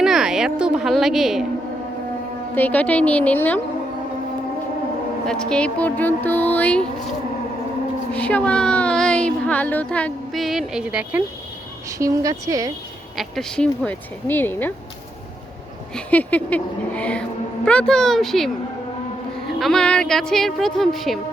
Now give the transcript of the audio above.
না এত ভাল লাগে, তো এই কয়টাই নিয়ে নিলাম। আজকে এই পর্যন্তই, সবাই ভালো থাকবেন। এই যে দেখেন শিম গাছে একটা শিম হয়েছে, নিয়ে নিই না, প্রথম শিম, আমার গাছের প্রথম শিম।